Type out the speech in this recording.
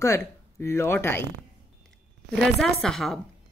कर लौट आई। रजा साहब।